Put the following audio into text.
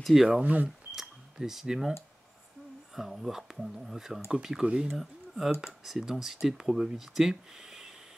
Alors non, décidément, alors on va reprendre, on va faire un copier-coller là, hop, c'est densité de probabilité.